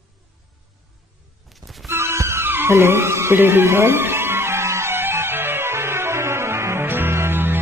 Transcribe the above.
Hello, good evening all.